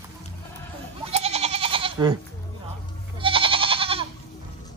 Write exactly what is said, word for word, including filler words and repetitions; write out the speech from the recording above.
Ừ.